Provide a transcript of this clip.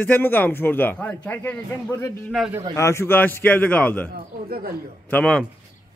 Ethem mi kalmış orada? Hayır, Çerkez Ethem burada bizim evde kalıyor. Ha, şu karşıdaki evde kaldı. Ha, orada kalıyor. Tamam.